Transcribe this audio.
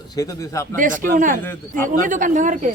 সে তো দিয়েছে আপনার। দেশ কি ওনার? উনি দোকান ভাঙার কে?